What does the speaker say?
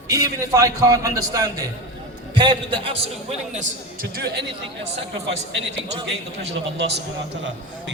Even if I can't understand it, paired with the absolute willingness to do anything and sacrifice anything to gain the pleasure of Allah subhanahu wa ta'ala.